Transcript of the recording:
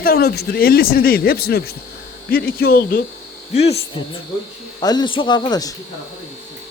Tarafını öpüştür. 50'sini değil, hepsini öpüştür. 1 2 oldu. Düz tut. Elini sok arkadaş.